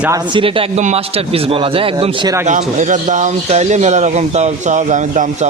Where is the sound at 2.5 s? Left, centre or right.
Right.